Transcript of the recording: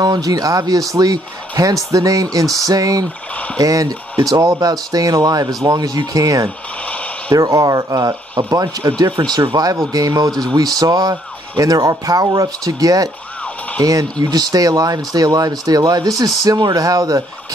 Challenging, obviously, hence the name Insane, and it's all about staying alive as long as you can. There are a bunch of different survival game modes, as we saw, and there are power-ups to get, and you just stay alive and stay alive and stay alive. This is similar to how the